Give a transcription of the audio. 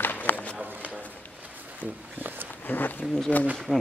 And outreach plan. What was that in front?